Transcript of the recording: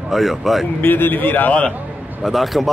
Aí, ó, vai. Com medo dele virar. Bora. Vai dar uma cambada.